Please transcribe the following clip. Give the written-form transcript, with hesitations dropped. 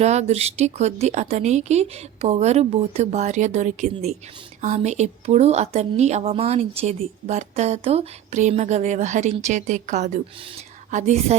దురదృష్టి కొద్దీ అతనికి పొగరుబోతు భార్య దొరికింది. ఆమె ఎప్పుడూ అతన్ని అవమానించేది. భర్తతో ప్రేమగా వ్యవహరించేదే కాదు. అది.